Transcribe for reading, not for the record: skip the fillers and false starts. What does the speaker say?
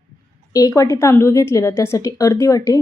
एक वाटी तांदूळ घेतलेला, त्यासाठी अर्धी वाटी.